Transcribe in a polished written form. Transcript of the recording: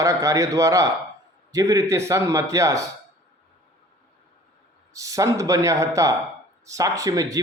કાર્ય દ્વારા જેવી રીતે સંત મથિયાસ સંત બન્યા હતા, સાક્ષીમય.